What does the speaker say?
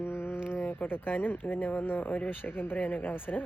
കൊടുക്കാനും പിന്നെ വന്ന് ഒരു വിഷയം പറയാനൊക്കെ അവസരം.